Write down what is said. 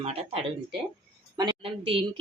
అన్నమాట. తడి ఉంటే మనం దీనికి.